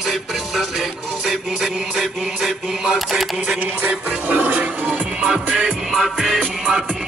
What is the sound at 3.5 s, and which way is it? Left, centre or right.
Music, right.